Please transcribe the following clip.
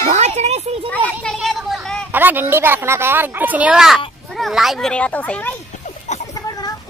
बहुत चढ़ गए नीचे। अबे डंडी पे रखना पैर, कुछ नहीं होगा, लाइव गिरेगा तो सही।